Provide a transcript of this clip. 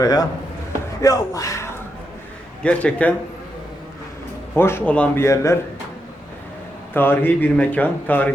Ya Allah. Gerçekten hoş olan bir yerler. Tarihi bir mekan, tarihi.